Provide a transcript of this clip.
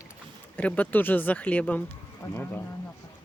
Рыба тоже за хлебом. Ну да.